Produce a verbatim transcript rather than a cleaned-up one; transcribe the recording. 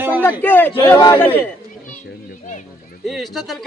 ಸಂಘಕ್ಕೆ ಜಯವಾಗಲಿ. ಈ ಇಷ್ಟ ತನಕ.